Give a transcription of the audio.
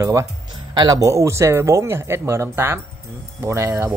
Được các bác. Đây là bộ UCB4 nha, SM58. Bộ này là bộ.